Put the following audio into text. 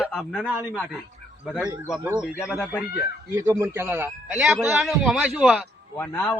અમને ના આલી માટી બધા ગામમાં બીજા બધા ભરી ગયા. એ તો મને કહેતા હતા. અલ્યા પણ આનું આમાં શું હોય? ના.